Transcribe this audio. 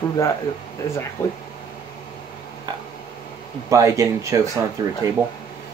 Prove that exactly? By getting chokeslammed through a table.